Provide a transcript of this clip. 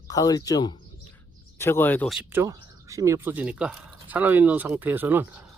가을쯤 제거해도 쉽죠. 힘이 없어지니까. 살아있는 상태에서는.